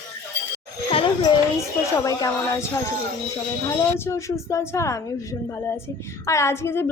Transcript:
Hello friends, তো সবাই কেমন আছো? আশা করি তোমরা সবাই ভালো আছো, সুস্থ আছো, আর আমিও ভীষণ ভালো আছি। আর আজকে যে